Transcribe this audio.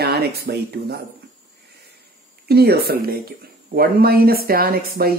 Tan x by 2 എന്നാകും. ഇനി റിസൾട്ടിലേക്ക് 1 minus tan x by.